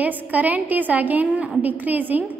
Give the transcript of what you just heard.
Yes, current is again decreasing.